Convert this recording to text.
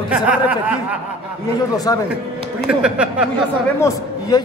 Se va a repetir y ellos lo saben. Primo, tú y yo sabemos y ellos.